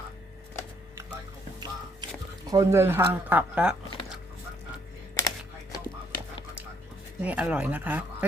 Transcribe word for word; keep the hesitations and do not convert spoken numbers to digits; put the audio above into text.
คนเดินทางกลับแล้ว นี่อร่อยนะคะ